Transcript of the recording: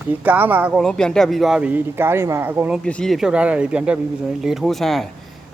ဒီကားမှာအကုန်လုံးပြန်တက်ပြီးသွားပြီ။ဒီကားတွေမှာအကုန်လုံးပစ္စည်းတွေဖြုတ်ထားတာတွေပြန်တက်ပြီးပြီဆိုရင်လေထိုးစမ်းရတယ်။